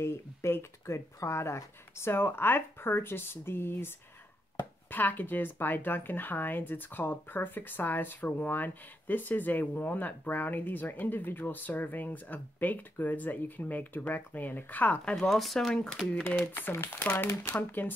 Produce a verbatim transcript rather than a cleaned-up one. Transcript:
Baked good product. So I've purchased these packages by Duncan Hines. It's called Perfect Size for One. This is a walnut brownie. These are individual servings of baked goods that you can make directly in a cup. I've also included some fun pumpkin